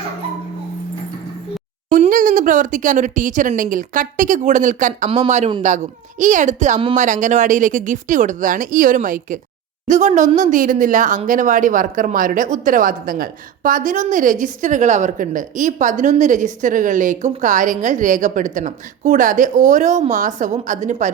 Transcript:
മുന്നിൽ നിന്ന് പ്രവർത്തിക്കാൻ ഒരു ടീച്ചർ ഉണ്ടെങ്കിൽ കട്ടയ്ക്ക് കൂടെ നിൽക്കാൻ അമ്മമാരും ഉണ്ടാകും. ഈ അടുത്ത് അമ്മമാർ അംഗനവാടിയിലേക്ക് ഗിഫ്റ്റ് കൊടുത്തതാണ് ഈ ഒരു മൈക്ക്. ഇതുകൊണ്ടൊന്നും തീരുന്നില്ല അംഗനവാടി വർക്കർമാരുടെ ഉത്തരവാദിത്തങ്ങൾ. 11 രജിസ്റ്ററുകൾ അവർക്കുണ്ട്. ഈ 11 രജിസ്റ്ററുകളിലേക്കും കാര്യങ്ങൾ രേഖപ്പെടുത്തണം. കൂടാതെ ഓരോ മാസവും അതിന്.